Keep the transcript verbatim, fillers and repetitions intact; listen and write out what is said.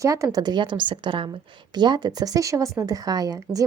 П'ятим та дев'ятим секторами. П'яте – це все, що вас надихає, дім.